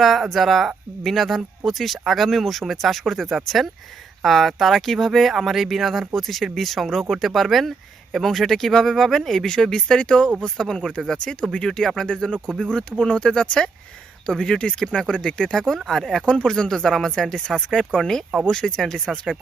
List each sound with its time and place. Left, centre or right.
0.0 s speech: centre; by 15.5 s left
15.5 s speech: centre